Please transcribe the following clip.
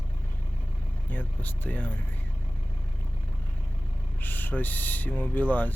Нет, постоянный. Щось іммобілайзер.